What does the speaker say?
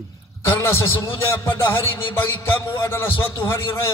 Karena sesungguhnya pada hari ini bagi kamu adalah suatu hari raya.